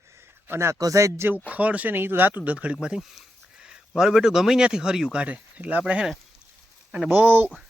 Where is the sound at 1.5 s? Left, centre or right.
Right.